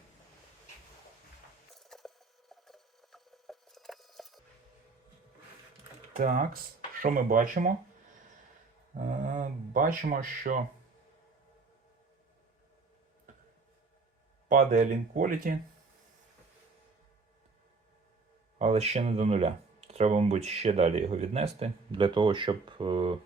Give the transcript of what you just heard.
Так, що ми бачимо? Бачимо, що падає Link Quality, але ще не до нуля. Треба, мабуть, ще далі його віднести, для того, щоб.